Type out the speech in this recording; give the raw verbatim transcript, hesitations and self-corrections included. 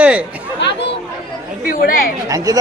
पिवळा आहे. यांचे.